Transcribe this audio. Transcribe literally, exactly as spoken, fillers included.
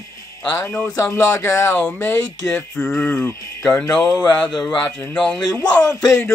I know some luck I'll make it through. Got no other option, only one thing to